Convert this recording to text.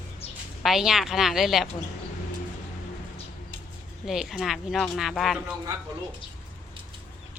ไปยากขนาดเลยแหละพุ่น เละขนาดพี่น้องหน้าบ้าน น้องนัดบ่ลูก